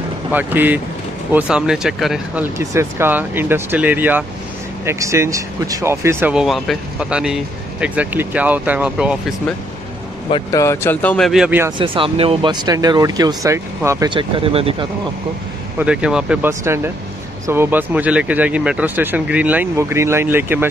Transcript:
बाकी वो सामने चेक करें, अल्किसेस का industrial area exchange कुछ ऑफिस है वो वहाँ पे, पता नहीं एग्जैक्टली क्या होता है वहाँ पे ऑफिस में, बट चलता हूँ मैं भी अभी यहाँ से। सामने वो बस स्टैंड है रोड के उस साइड, वहाँ पे चेक करें, मैं दिखाता हूँ आपको। वो देखें वहाँ पे बस स्टैंड है। सो वो बस मुझे लेके जाएगी metro station green line, वो ग्रीन लाइन लेके मैं।